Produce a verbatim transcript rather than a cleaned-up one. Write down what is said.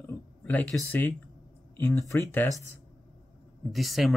Like you see, in three tests, the same.